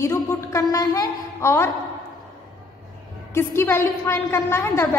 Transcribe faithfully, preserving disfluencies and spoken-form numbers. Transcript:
Put करना है और किसकी वैल्यू फाइंड करना है? द.